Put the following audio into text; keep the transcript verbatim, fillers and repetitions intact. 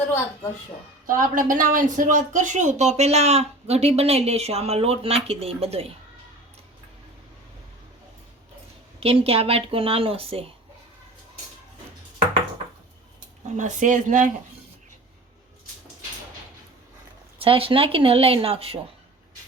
શરૂઆત કરશો. તો આપણે બનાવવાની શરૂઆત કરશું. તો પહેલાં કઢી બનાવી લઈશું. આમાં લોટ નાખી દઈએ બધોય, કેમ કે આ વાટકો નાનો છે. આમાં સેજ નાખ, છાશ નાખીને હલાવી નાખશું.